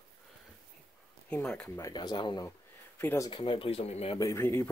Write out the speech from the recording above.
He might come back, guys. I don't know. If he doesn't come back, please don't be mad. But he